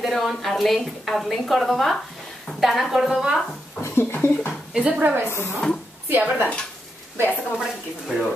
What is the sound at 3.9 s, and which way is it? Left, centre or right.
Speech, left.